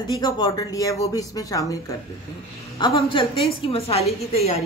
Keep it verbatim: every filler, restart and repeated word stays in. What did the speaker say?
हल्दी का पाउडर लिया है वो भी इसमें शामिल कर देते हैं। अब हम चलते हैं इसकी मसाले की तैयारी।